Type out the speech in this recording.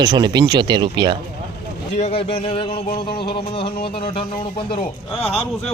175 રૂપિયા. 1 2 9 91 92 3 16 15 96 98 99 15. સારું છે.